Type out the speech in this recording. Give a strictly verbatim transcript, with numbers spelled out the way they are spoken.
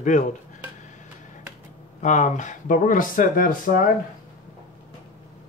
Build. Um, but we're gonna set that aside.